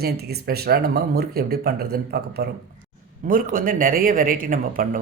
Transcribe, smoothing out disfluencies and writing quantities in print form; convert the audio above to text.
ஜெயந்திக்கு ஸ்பெஷலாக நம்ம முறுக்கு எப்படி பண்ணுறதுன்னு பார்க்க போகிறோம். முறுக்கு வந்து நிறைய வெரைட்டி நம்ம பண்ணுவோம்.